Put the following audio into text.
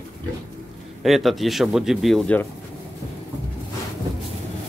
Этот еще бодибилдер.